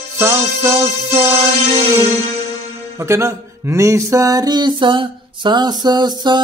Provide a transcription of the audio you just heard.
సా స స ని. ఓకేనా? ని స రి స సా స స.